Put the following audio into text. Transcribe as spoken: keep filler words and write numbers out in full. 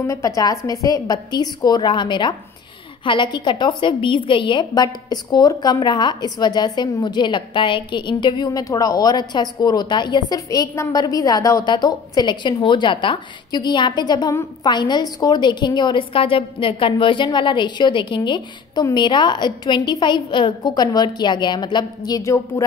में पचास में से बत्तीस स्कोर रहा मेरा। हालांकि कट ऑफ सिर्फ बीस गई है, बट स्कोर कम रहा। इस वजह से मुझे लगता है कि इंटरव्यू में थोड़ा और अच्छा स्कोर होता या सिर्फ एक नंबर भी ज़्यादा होता तो सिलेक्शन हो जाता। क्योंकि यहाँ पे जब हम फाइनल स्कोर देखेंगे और इसका जब कन्वर्जन वाला रेशियो देखेंगे तो मेरा पच्चीस को कन्वर्ट किया गया है, मतलब ये जो पूरा।